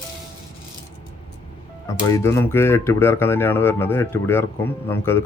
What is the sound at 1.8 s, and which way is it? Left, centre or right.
Speech, centre.